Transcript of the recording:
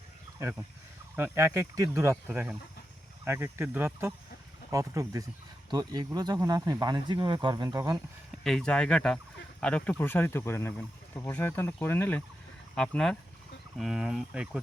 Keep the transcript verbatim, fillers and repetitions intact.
এরকম। এবং এক একটির দূরত্ব দেখেন, এক একটির দূরত্ব কতটুকু দিছি। তো এগুলো যখন আপনি বাণিজ্যিকভাবে করবেন তখন এই জায়গাটা আরও একটু প্রসারিত করে নেবেন। তো প্রসারিত করে নিলে আপনার এই।